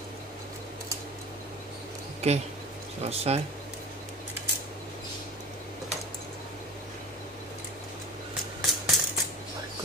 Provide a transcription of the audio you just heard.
Oke, selesai.